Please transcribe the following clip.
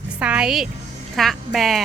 ไซต์พระแบ